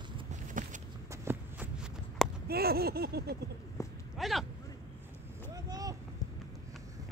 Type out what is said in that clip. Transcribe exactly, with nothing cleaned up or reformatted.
आएगा।